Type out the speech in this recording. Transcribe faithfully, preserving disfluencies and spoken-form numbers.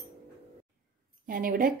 ഞാനിവിടെ